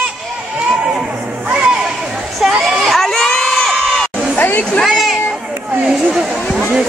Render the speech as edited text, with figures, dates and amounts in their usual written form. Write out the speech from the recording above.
Allez! Allez, Chloé!